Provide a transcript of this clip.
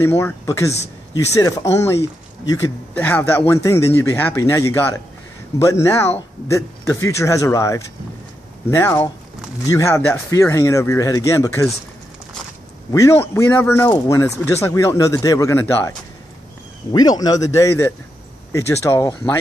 Anymore? Because you said if only you could have that one thing, then you'd be happy. Now you got it. But now that the future has arrived, now you have that fear hanging over your head again, because we never know when it's, just like we don't know the day we're going to die. We don't know the day that it just all might